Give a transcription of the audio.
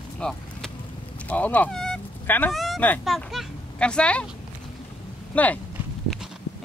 អូនមកកាន់ណាណែកាន់ខ្សែណែ។